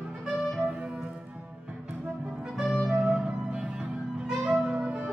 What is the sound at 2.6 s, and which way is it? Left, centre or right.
Music, centre.